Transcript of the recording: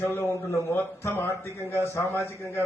ఉంటున్న మొత్తం ఆర్థికంగా, సామాజికంగా.